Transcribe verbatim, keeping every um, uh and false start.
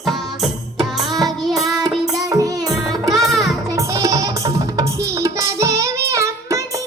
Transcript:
ಹತ್ತಾಗಿ ಹಾರಿದನೆ ಆಕಾಶಕ್ಕೆ. ಸೀತಾದೇವಿ.